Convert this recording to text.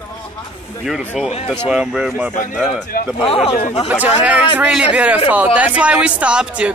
Beautiful. That's why I'm wearing my bandana. That my hair doesn't look like But your hair is really beautiful. That's why we stopped you.